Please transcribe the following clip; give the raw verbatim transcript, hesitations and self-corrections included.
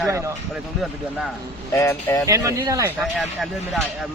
ด้วยเนาะ ก็เลยต้องเลื่อนไปเดือนหน้า แอนแอน แอนวันที่เท่าไหร่ครับ แต่แอนแอนเลื่อนไม่ได้แอน